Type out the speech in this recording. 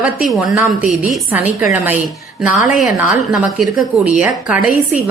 21ஆம் தேதி சனிக்கிழமை. நாளைய நாள் நமக்கு இருக்கக்கூடிய கடைசி